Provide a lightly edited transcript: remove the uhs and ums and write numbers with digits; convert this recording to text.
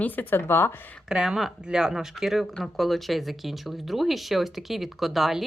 Місяця два крема для шкіри навколо очей закінчились. Другий ще ось такий від Кодалі.